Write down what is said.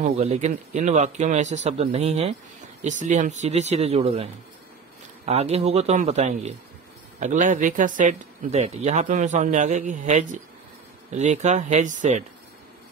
होगा, लेकिन इन वाक्यों में ऐसे शब्द नहीं है, इसलिए हम सीधे सीधे जोड़ रहे हैं। आगे होगा तो हम बताएंगे। अगला है रेखा सेड that. यहाँ पे हमें समझ में आ गया कि has Rekha has said.